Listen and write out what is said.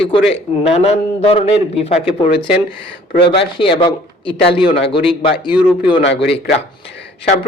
করে নানান ধরনের বিপাকে পড়েছেন প্রবাসী এবং ইতালীয় নাগরিক বা ইউরোপীয় নাগরিকরা।